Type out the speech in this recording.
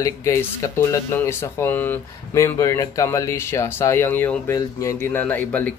Guys, katulad nung isa kong member, nagkamali siya, sayang yung build niya, hindi na naibalik.